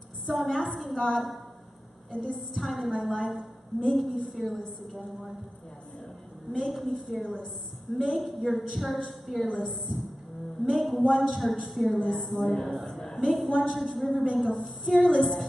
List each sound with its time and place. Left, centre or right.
0.3 s a woman's voice: centre
6.5 s a woman's voice: centre
12.8 s a sound: centre
13.2 s a woman's voice: centre